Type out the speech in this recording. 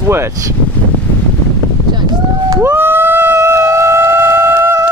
Which? Jack's. Woo!